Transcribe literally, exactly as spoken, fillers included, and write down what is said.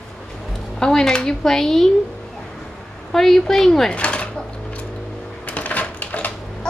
Owen, are you playing? What are you playing with?